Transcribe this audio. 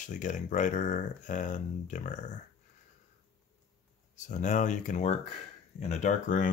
Actually getting brighter and dimmer. So now you can work in a dark room.